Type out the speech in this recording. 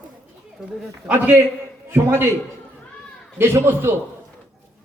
আজকে সমাজে যে সমস্ত